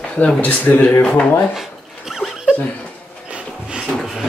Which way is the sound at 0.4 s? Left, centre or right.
Left.